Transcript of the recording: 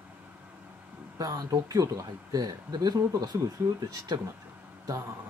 バーンと大きい音が入って、で、ベースの音がすぐスーッとちっちゃくなっちゃう。ダーン。